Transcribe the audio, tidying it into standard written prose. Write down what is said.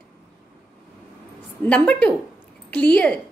Number 2, clear.